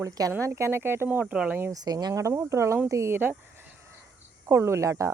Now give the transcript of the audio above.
കുളിക്കാനും നനയ്ക്കാനൊക്കെ ആയിട്ട് മോട്ടോർ വെള്ളം യൂസ് ചെയ്യും. ഞങ്ങളുടെ മോട്ടോർ വെള്ളം തീരെ കൊള്ളൂല കേട്ടോ.